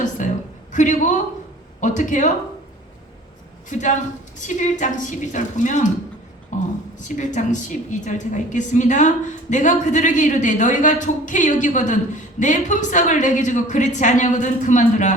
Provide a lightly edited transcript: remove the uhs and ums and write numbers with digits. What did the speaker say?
하셨어요. 그리고 어떻게 해요? 9장 11장 12절 보면 11장 12절 제가 읽겠습니다. 내가 그들에게 이르되 너희가 좋게 여기거든 내 품삯을 내게 주고 그렇지 아니하거든 그만두라.